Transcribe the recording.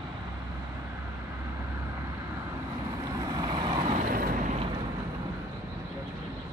(no speech)